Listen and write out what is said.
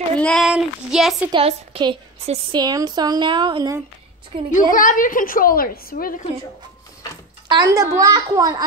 And then, yes, it does. Okay, it's a Samsung now, and then it's going to get You grab your controllers. Where are the controllers? I'm the black one.